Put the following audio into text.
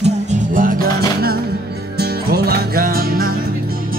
Lagana, polagana.